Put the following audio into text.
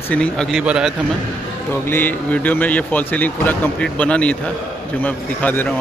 Ceiling अगली बार आया था मैं, तो अगली वीडियो में ये फॉल सीलिंग पूरा कंप्लीट बना नहीं था, जो मैं दिखा दे रहा हूँ।